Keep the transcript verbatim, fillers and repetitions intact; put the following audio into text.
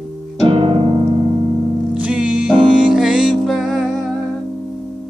G, A flat.